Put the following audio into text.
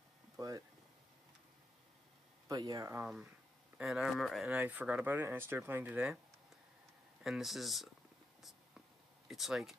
But yeah, and I remember, and I forgot about it, and I started playing today. And this is, it's like